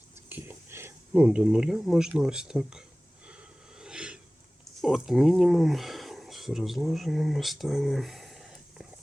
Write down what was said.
Такий. Ну, до нуля можна ось так. От мінімум в розложеному стані.